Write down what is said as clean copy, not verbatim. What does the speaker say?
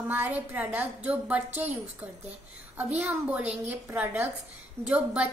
हमारे प्रोडक्ट जो बच्चे यूज करते हैं। अभी हम बोलेंगे प्रोडक्ट्स जो।